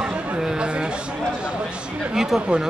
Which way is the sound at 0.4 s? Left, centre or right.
Centre.